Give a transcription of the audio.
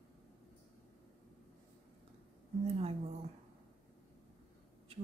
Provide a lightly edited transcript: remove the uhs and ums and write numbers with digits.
And then I will